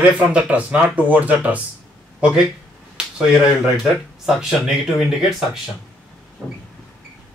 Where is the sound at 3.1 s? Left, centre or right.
Centre.